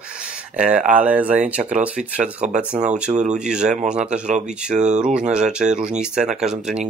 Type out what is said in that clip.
Ale zajęcia CrossFit wszechobecne nauczyły ludzi, że można też robić różne rzeczy, różniste na każdym treningu.